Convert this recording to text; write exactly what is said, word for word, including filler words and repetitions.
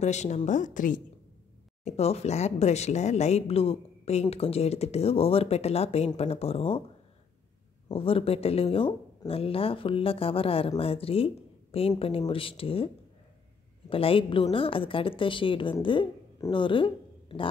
Brush number three. இப்போது flat ப்ரஷில் light blue paint கொஞ்சம் எடுத்துகிட்டு ஒவ்வொரு பெட்டலாக பெயிண்ட் பண்ண போகிறோம். ஒவ்வொரு பெட்டலையும் நல்லா ஃபுல்லாக கவர் ஆகிற மாதிரி பெயிண்ட் பண்ணி முடிச்சுட்டு, இப்போ லைட் ப்ளூனால் அதுக்கு அடுத்த ஷேட் வந்து இன்னொரு.